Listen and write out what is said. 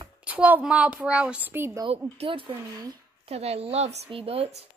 12 mile per hour speedboat. Good for me, because I love speedboats.